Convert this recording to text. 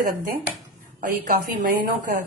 रख दें और ये काफी महीनों का।